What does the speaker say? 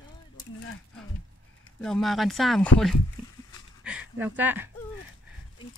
เรามากัน3 คน แล้วก็